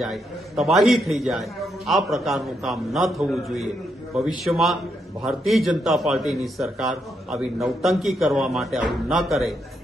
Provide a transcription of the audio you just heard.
જાય, તબાહી થઈ જાય. આ પ્રકારનું કામ ન થવું જોઈએ. ભવિષ્યમાં ભારતીય જનતા પાર્ટીની સરકાર આવી નૌટંકી કરવા માટે આવું ન કરે.